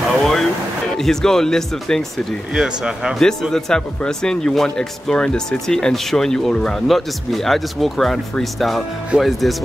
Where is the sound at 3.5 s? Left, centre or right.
Centre.